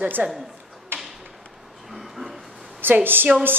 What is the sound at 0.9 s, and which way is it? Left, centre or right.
Tap, right.